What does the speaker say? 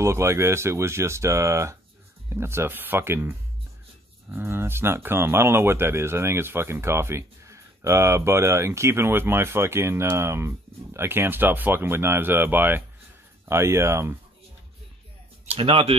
Look like this. It was just, I think that's a fucking, it's not cum. I don't know what that is. I think it's fucking coffee. But in keeping with my fucking, I can't stop fucking with knives that I buy, and not that